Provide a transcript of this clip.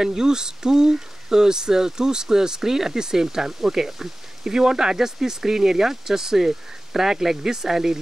Use two screen at the same time. Okay, if you want to adjust the screen area, just track like this and it